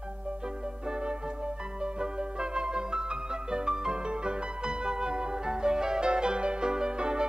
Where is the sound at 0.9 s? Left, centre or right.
Right.